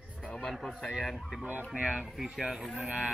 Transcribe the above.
Kauban po sa iyang tibuok niyang official ug mga.